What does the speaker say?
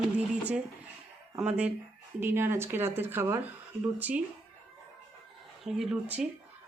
দিয়ে দিয়েছে আমাদের ডিনার, আজকে রাতের খাবার লুচি, এই যে লুচি।